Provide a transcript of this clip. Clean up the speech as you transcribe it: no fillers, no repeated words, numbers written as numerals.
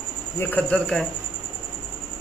ये खद्दर का है।